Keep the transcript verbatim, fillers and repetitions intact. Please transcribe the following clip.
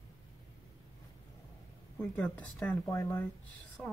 We got the standby lights.